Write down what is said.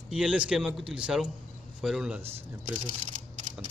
Y el esquema que utilizaron fueron las empresas.